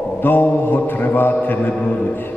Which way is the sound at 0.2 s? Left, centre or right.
Left.